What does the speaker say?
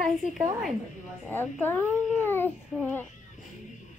How's it going?